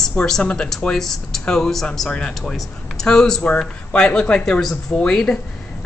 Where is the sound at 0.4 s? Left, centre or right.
Left.